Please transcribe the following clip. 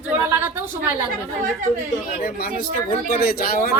জোড়া লাগাতেও সময় লাগবে না। আরে মানুষ তো ভুল করে, যা হয়।